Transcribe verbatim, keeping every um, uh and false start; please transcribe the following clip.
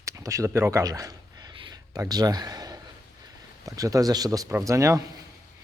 To się dopiero okaże. Także, także to jest jeszcze do sprawdzenia.